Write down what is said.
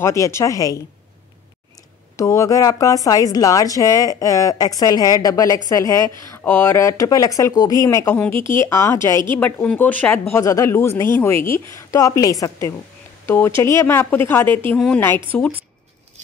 बहुत ही अच्छा है ही। तो अगर आपका साइज़ लार्ज है, एक्सेल है, डबल एक्सेल है और ट्रिपल एक्सेल को भी मैं कहूँगी कि ये आ जाएगी, बट उनको शायद बहुत ज़्यादा लूज़ नहीं होएगी, तो आप ले सकते हो। तो चलिए मैं आपको दिखा देती हूँ नाइट सूट्स।